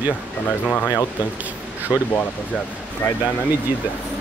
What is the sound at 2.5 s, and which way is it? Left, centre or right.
Speech, right.